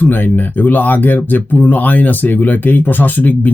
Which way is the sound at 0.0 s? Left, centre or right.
Left.